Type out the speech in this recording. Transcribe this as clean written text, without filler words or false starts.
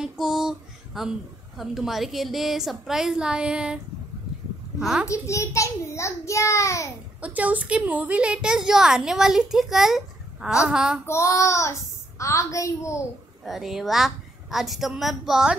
को हम तुम्हारे के लिए सरप्राइज लाए हैं। हाँ, monkey play time लग गया है। अच्छा, उसकी मूवी लेटेस्ट जो आने वाली थी कल। हाँ हाँ, कोर्स आ गई वो। अरे वाह, आज तो मैं बहुत।